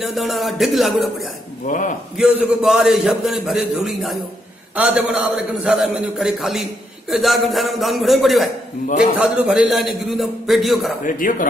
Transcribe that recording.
दाणा ढिग लागोड़ा पड़्या है। वाह। गयो जको बाहर शब्द ने भरे झोली ने आयो। आ ते पण आपरे कंसारा में करे खाली, के जा कंसारा में धान घणो पड़्यो है। वाह। एक थादड़ो भरे लाए ने गुरु ने पेटियो करा। पेटियो करा।